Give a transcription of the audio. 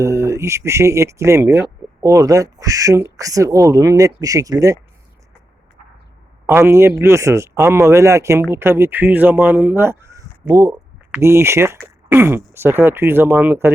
Hiçbir şey etkilemiyor. Orada kuşun kısır olduğunu net bir şekilde anlayabiliyorsunuz. Ama ve lakin bu tabi tüy zamanında bu değişir. Sakın ha tüy zamanını